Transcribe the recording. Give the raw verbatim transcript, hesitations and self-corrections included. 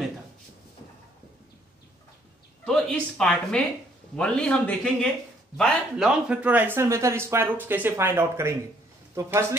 Method. तो इस part में ओनली हम देखेंगे by long factorization method square roots कैसे फाइंड आउट करेंगे। तो फर्स्टली।